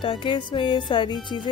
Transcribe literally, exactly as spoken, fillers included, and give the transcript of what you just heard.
ताकि इसमें ये सारी चीज़ें।